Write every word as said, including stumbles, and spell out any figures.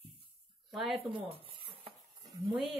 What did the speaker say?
Поэтому мы.